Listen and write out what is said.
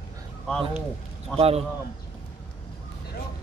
Paruh. Paruh.